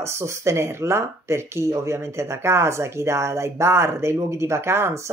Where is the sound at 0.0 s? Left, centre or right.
Right.